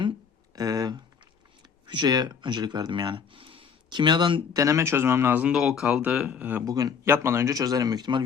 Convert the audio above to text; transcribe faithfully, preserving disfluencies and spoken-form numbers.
E, hücreye öncelik verdim yani. Kimyadan deneme çözmem lazımdı. O kaldı. E, bugün yatmadan önce çözerim büyük ihtimal.